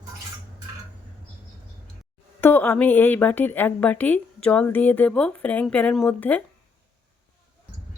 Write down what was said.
তো আমি এই বাটির এক বাটি জল দিয়ে দেব ফ্রাইং প্যানের মধ্যে।